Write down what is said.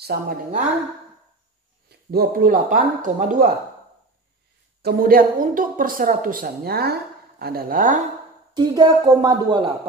Sama dengan 28,2. Kemudian untuk perseratusannya adalah 3,28.